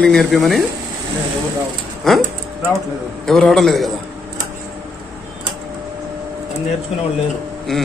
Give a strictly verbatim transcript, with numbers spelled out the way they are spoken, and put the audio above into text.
నేర్పిమని? లేదు, ఎవరు రావ- ఆ? రావట్లేదు. ఎవరు రావడం లేదు కదా. నన్ను నేర్చుకునే వాళ్ళు లేరు. ఉమ్.